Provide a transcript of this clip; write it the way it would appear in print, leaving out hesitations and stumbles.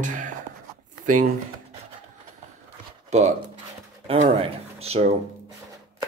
Thing. But all right, so.